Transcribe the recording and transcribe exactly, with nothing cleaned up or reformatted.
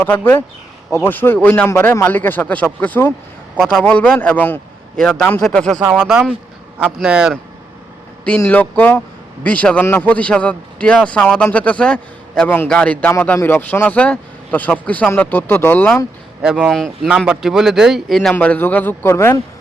থাকবে। অবশ্যই ওই নাম্বারে মালিকের সাথে সব কিছু কথা বলবেন। এবং এরা দাম চাইতেছে, চাওয়া দাম আপনার তিন লক্ষ বিশ হাজার না পঁচিশ হাজার টিয়া চাওয়া দাম চাইতেছে এবং গাড়ির দামাদামির অপশন আছে। তো সব কিছু আমরা তথ্য ধরলাম এবং নাম্বারটি বলে দেই, এই নাম্বারে যোগাযোগ করবেন।